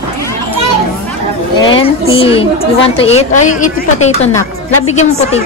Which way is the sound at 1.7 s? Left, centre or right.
Centre.